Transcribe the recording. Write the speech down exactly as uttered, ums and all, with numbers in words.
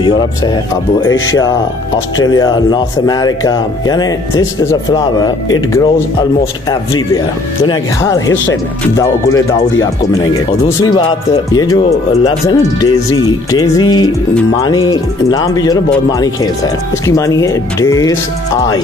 Europe से है, अब Asia, Australia, north America, यानी this is a flower, it grows almost everywhere। दुनिया के हर हिस्से में गुले दाऊदी आपको मिलेंगे। और दूसरी बात, ये जो लफ्ज है ना डेजी, डेजी मानी नाम भी जो है ना बहुत मानी खेज है। इसकी मानी है डेज आई।